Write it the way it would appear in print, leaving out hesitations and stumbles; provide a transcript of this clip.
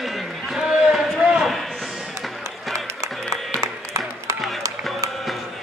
Jared Ross.